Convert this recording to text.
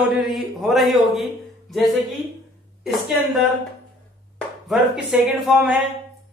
हो रही होगी, जैसे कि इसके अंदर वर्ब की सेकंड फॉर्म है।